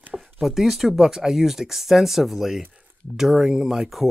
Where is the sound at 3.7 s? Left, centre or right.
Centre.